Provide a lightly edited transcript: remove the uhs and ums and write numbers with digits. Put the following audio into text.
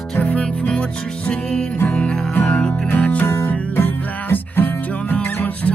Different from what you've seen, and now I'm looking at you through the glass. Don't know much.